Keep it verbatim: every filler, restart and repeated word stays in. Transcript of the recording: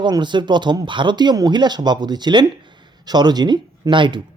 কংগ্রেসের প্রথম ভারতীয় মহিলা সভাপতি ছিলেন সরোজিনী নাইডু।